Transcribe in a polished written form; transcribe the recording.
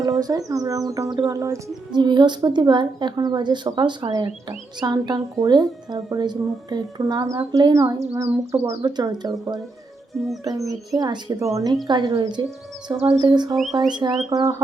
ভালোবাসায় আমরা মোটামুটি ভালো আছি। যে বৃহস্পতিবার, এখন বাজে সকাল 8:30। স্নান টান করে তারপরে যে মুখটা একটু না মাখলেই নয়, মানে মুখটা বড্ড চড়চড় করে। মুখটা মেখে আজকে তো অনেক কাজ রয়েছে, সকাল থেকে সব কাজ শেয়ার করা।